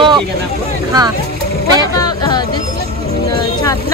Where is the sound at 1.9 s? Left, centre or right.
Centre.